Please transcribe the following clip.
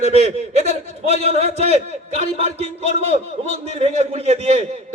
নেবে। এদের প্রয়োজন হয়েছে গাড়ি পার্কিং করব মন্দির ভেঙে গুড়িয়ে দিয়ে।